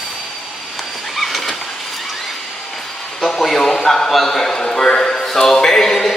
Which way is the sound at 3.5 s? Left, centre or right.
Centre.